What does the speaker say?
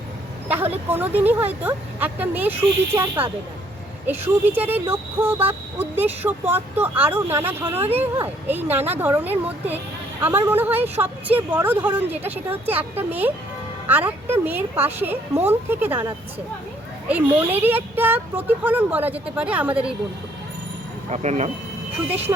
তাহলে কোনোদিনই হয়তো একটা মেয়ে সুবিচার পাবে না। এই সুবিচারের লক্ষ্য বা উদ্দেশ্য পথ তো আরও নানা ধরনের হয়। এই নানা ধরনের মধ্যে আমার মনে হয় সবচেয়ে বড় ধরন যেটা, সেটা হচ্ছে একটা মেয়ে আর একটা মেয়ের পাশে মন থেকে দাঁড়াচ্ছে। এই মনেরই একটা প্রতিফলন বলা যেতে পারে আমাদের এই বন্ধু। আপনার নাম? সুদেষ্ণা।